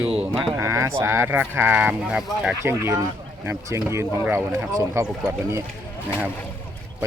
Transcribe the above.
อยู่มหาสารคามครับจากเชียงยืนนะครับเชียงยืนของเรานะครับ ส่งเข้าประกวดวันนี้นะครับ